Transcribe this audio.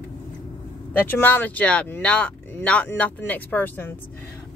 That's your mama's job, not the next person's.